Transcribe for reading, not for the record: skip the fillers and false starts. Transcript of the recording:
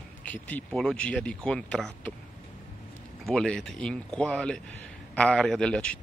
Che tipologia di contratto volete, in quale area della città.